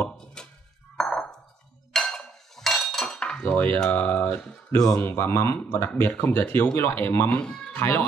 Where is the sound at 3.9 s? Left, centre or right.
Left.